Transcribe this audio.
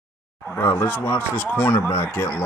Bro, let's watch this cornerback get